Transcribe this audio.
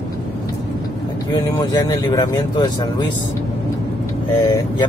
Aquí venimos ya en el libramiento de San Luis. Ya.